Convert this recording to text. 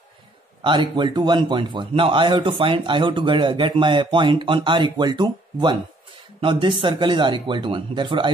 R equal to 1.4. Now I have to get my point on r equal to 1. Now this circle is r equal to 1. Therefore I